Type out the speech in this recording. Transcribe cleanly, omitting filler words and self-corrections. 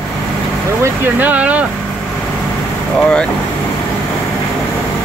We're with your nana. All right.